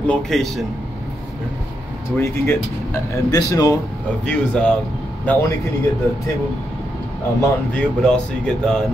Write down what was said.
Location to where you can get additional views. Not only can you get the Table Mountain view, but also you get